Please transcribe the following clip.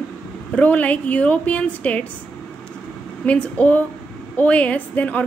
Row like European states means OAS, then.